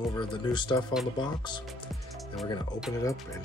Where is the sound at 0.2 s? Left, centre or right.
Centre.